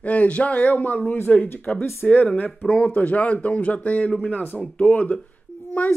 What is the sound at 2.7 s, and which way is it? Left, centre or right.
Speech, left.